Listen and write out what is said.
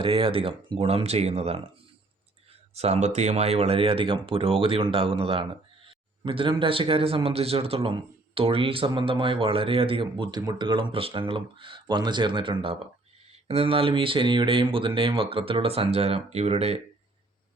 വളരെയധികം ഗുണം ചെയ്യുന്നതാണ്. സാമ്പത്തികമായി വളരെയധികം പുരോഗതി ഉണ്ടാകുന്നതാണ്. മിഥുനം രാശിക്കാരെ സംബന്ധിച്ചിടത്തോളം തൊഴിൽ സംബന്ധമായി വളരെയധികം ബുദ്ധിമുട്ടുകളും പ്രശ്നങ്ങളും വന്നു ചേർന്നിട്ടുണ്ടാവാം. എന്നിരുന്നാലും ഈ ശനിയുടെയും ബുധന്റെയും വക്രത്തിലുള്ള സഞ്ചാരം ഇവരുടെ